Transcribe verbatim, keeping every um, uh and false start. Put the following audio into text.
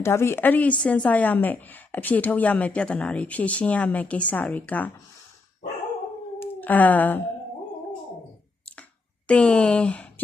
ဒါပြီးအဲ့ဒီစဉ်းစားရမယ့်အဖြေထုတ်ရမယ့်ပြဿနာတွေဖြေရှင်းရမယ့်ကိစ္စတွေကအာသင်။